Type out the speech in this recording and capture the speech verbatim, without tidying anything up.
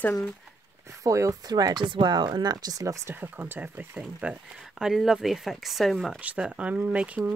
Some foil thread as well, and that just loves to hook onto everything. But I love the effect so much that I'm making